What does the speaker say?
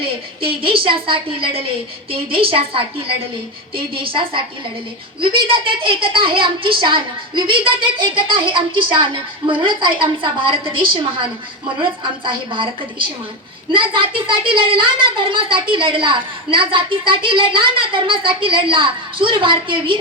ते देशासाठी लढले, ते देशासाठी लढले, ते देशासाठी लढले. विविधतेत एकता आहे आमची शान, विविधतेत एकता आहे आमची शान. म्हणूनच आहे आमचा भारत देश महान, म्हणूनच आमचा आहे भारत देश महान. ना जातीसाठी लढला, ना धर्मासाठी लढला, ना जातीसाठी लढला, ना धर्मासाठी लढला, शूर भारतीय वीर.